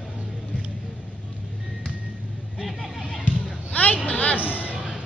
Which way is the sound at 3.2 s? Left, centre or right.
Left.